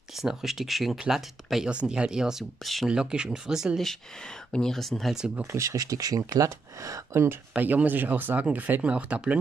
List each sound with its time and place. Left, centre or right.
0.2 s speech: centre
2.6 s speech: centre
2.9 s speech: centre
4.5 s speech: centre
4.7 s speech: centre
5.5 s speech: right
7.2 s speech: right
8.8 s speech: right